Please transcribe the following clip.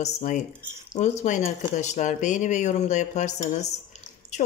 Basmayı unutmayın arkadaşlar. Beğeni ve yorum da yaparsanız çok